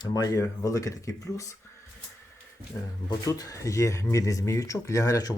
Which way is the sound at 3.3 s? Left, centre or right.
Left.